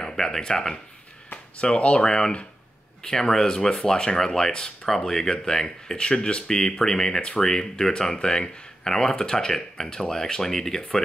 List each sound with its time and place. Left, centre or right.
0.0 s speech: centre